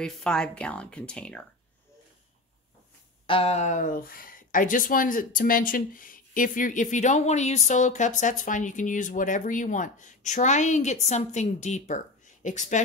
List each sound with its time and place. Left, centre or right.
0.0 s speech: centre
3.3 s speech: left